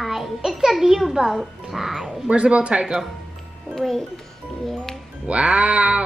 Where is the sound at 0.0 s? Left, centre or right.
Centre.